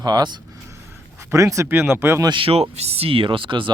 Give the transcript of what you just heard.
Газ. В принципі, напевно, що всі розказав.